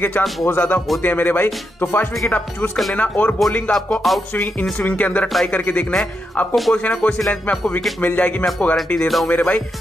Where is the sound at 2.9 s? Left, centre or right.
Left.